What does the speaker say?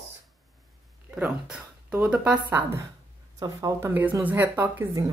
Pronto, toda passada. Só falta mesmo os retoquezinhos.